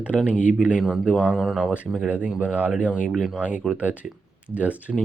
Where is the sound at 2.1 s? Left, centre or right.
Right.